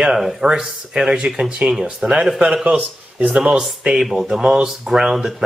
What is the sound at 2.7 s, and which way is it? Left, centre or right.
Speech, right.